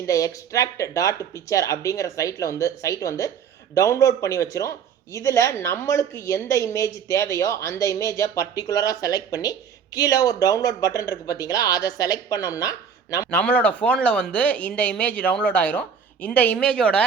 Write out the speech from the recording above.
இந்த extract.picture அப்படிங்கிற side வந்து டவுன்லோட் பண்ணி வச்சிரும். இதில் நம்மளுக்கு எந்த இமேஜ் தேவையோ அந்த இமேஜை பர்டிகுலராக செலக்ட் பண்ணி கீழே ஒரு டவுன்லோட் பட்டன் இருக்குது பார்த்தீங்களா, அதை செலக்ட் பண்ணோம்னா நம்மளோட ஃபோனில் வந்து இந்த இமேஜ் டவுன்லோட் ஆயிரும். இந்த இமேஜோட